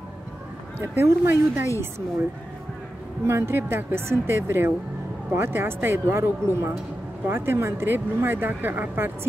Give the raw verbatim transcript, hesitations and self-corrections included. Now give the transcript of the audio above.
Pe urmă iudaismul. Mă întreb dacă sunt evreu. Poate asta e doar o glumă. Poate mă întreb numai dacă aparțin.